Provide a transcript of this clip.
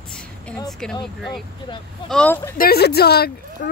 And it's gonna be great. Up, get up. Oh, there's a dog.